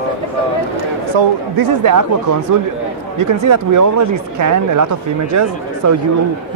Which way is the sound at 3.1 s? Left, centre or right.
Right.